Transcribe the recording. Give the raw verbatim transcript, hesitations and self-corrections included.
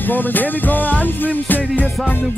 Forward, here we go, I'm Slim Shady, yes, I'm the.